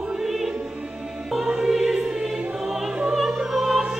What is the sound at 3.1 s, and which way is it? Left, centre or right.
Opera, centre.